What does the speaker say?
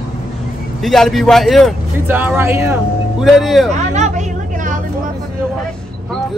He got to be right here. He time right here. Who that is? I don't know, but he looking all in the motherfucking cut.